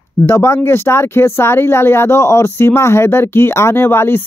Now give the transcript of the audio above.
दबंग star Khesari Lal Yadav और सीमा हैदर की आने वाली।